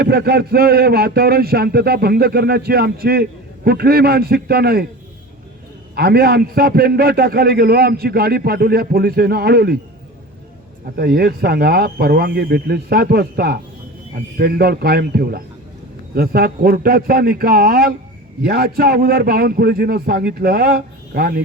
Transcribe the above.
प्रकारचं हे वातावरण शांतता भंग करण्याची आमची कुठलीही मानसिकता नाही. आम्ही आमचा पेंडॉल टाकायला गेलो, आमची गाडी पाठवली, या पोलिसांना अडवली. आता एक सांगा, परवानगी भेटली 7 वाजता आणि पेंडॉल कायम ठेवला. जसा कोर्टाचा निकाल याच्या अगोदर बावनकुळेजीनं सांगितलं का.